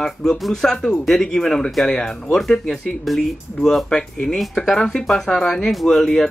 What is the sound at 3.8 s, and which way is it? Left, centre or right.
Speech, centre.